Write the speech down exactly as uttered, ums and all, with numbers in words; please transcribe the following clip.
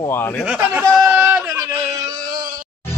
Wah, lihat.